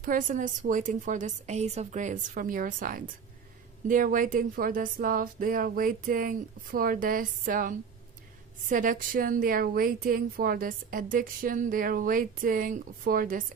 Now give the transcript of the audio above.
Person is waiting for this Ace of Grails from your side. They are waiting for this love. They are waiting for this seduction. They are waiting for this addiction. They are waiting for this